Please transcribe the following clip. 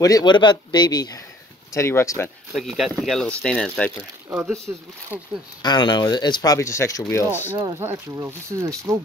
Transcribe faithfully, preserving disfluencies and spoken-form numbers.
What, what about baby Teddy Ruxpin? Look, he got he got a little stain in his diaper. Oh, this is, what the hell's this? I don't know. It's probably just extra wheels. No, no, it's not extra wheels. This is a snow.